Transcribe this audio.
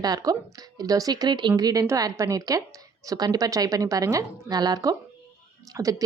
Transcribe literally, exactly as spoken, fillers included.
இருக்கும். இதில் secret இன்க்ரீடியண்ட்டும் add பண்ணியிருக்கேன். ஸோ கண்டிப்பாக ட்ரை பண்ணி பாருங்கள், நல்லாயிருக்கும். அதுக்கு.